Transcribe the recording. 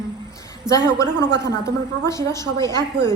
যাই হোক, ওটা কোনো কথা না, তোমরা প্রবাসীরা সবাই এক হয়ে।